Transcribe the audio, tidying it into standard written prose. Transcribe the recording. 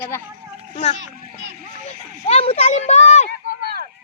না। এ মুতালিম ভাই।